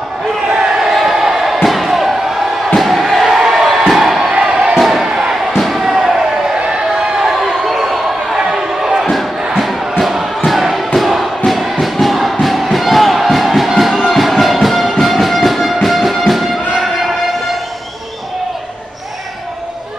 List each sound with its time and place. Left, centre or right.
0.6 s crowd: centre
1.0 s music: centre
2.7 s crowd: centre
4.5 s a sound: right
4.7 s crowd: centre
5.0 s crowd: centre
5.6 s slam: centre
6.6 s a sound: right
7.2 s crowd: centre
7.9 s basketball bounce: centre
9.6 s crowd: centre
11.0 s music: centre
16.8 s a sound: centre